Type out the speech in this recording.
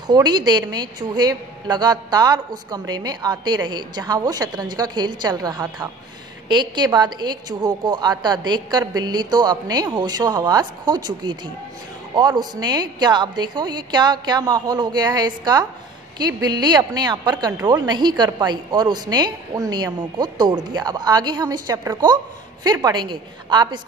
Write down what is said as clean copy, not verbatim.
थोड़ी देर में चूहे लगातार उस कमरे में आते रहे जहां वो शतरंज का खेल चल रहा था। एक के बाद एक चूहों को आता देखकर बिल्ली तो अपने होशो हवास खो चुकी थी। और उसने क्या, अब देखो ये क्या क्या माहौल हो गया है इसका, कि बिल्ली अपने आप पर कंट्रोल नहीं कर पाई और उसने उन नियमों को तोड़ दिया। अब आगे हम इस चैप्टर को फिर पढ़ेंगे। आप इस।